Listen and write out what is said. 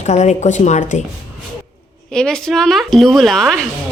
Colour ఎక్కువ వచ్చి మాడతాయి. ఏమేస్తున్నావమ్మా? నువ్వులా?